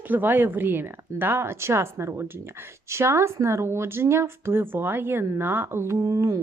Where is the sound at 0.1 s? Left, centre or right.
Right.